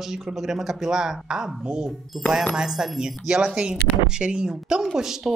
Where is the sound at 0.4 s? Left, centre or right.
Centre.